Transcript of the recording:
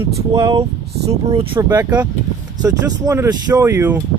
12 Subaru Trevecca. So just wanted to show you.